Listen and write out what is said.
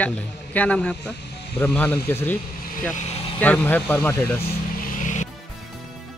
क्या नाम है आपका? ब्रह्मानंद केसरी। क्या फर्म है परमा ट्रेडर्स।